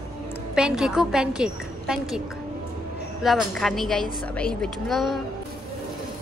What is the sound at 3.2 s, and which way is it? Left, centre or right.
A woman's voice, centre.